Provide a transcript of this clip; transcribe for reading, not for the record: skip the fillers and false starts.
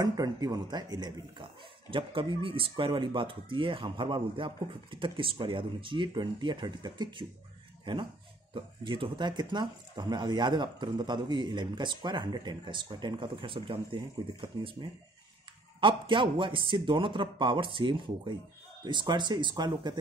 121 होता है 11 का। जब कभी भी स्क्वायर वाली बात होती है हम हर बार बोलते हैं आपको 50 तक के स्क्वायर याद होना चाहिए, 20 या 30 तक के क्यूब, है ना। तो ये तो होता है कितना, तो हमें अगर याद है तो आप तुरंत बता दोगे ये 11 का स्क्वायर, 110 का स्क्वायर। 10 का तो खैर सब जानते हैं, कोई दिक्कत नहीं इसमें। अब क्या हुआ, इससे दोनों तरफ पावर सेम हो गई, तो स्क्वायर से स्क्वायर लोग कहते हैं।